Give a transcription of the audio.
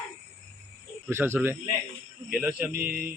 विशाल सुर्वे. गेल्या वर्षी आम्ही.